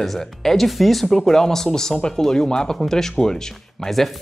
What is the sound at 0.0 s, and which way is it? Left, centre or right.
Speech, centre.